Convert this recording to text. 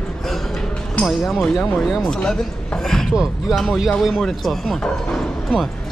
Come on, you got more, you got more, you got more. 11. 12. You got more, you got way more than 12. Come on. Come on.